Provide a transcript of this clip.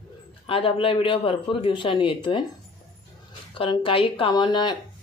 आज आपला व्हिडिओ भरपूर दिवसांनी येतो आहे, कारण काही कामांना.